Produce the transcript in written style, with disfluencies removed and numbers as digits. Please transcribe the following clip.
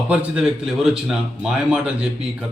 అపరిచిత వ్యక్తులు ఎవరు వచ్చినా మాయమాటలు చెప్పి.